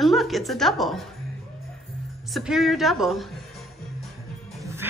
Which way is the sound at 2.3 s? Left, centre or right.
Centre.